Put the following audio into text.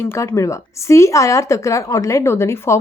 SIM card मिळवा. CIR तक्रार online नोंदणी फॉर्म.